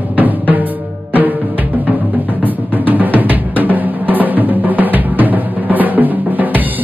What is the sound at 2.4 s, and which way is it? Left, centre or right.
Drum, right.